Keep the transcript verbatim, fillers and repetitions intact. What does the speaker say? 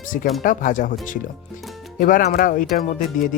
ক্যাপসিকামটা ভাজা হচ্ছিল। এবার আমরা ওইটার মধ্যে দিয়ে দিই।